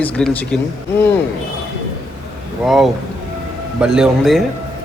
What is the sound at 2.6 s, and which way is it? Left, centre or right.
A man's voice, centre.